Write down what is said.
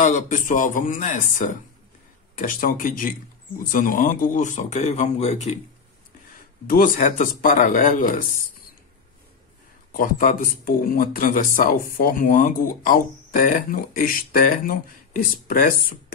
Fala pessoal, vamos nessa. Questão aqui de usando ângulos, ok? Vamos ver aqui. Duas retas paralelas cortadas por uma transversal formam um ângulo alterno externo expresso.